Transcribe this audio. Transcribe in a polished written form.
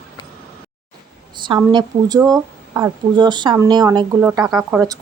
সামনে পুজো, আর পুজোর সামনে অনেকগুলো টাকা খরচ।